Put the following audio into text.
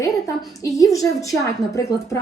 Там, і її вже вчать, наприклад,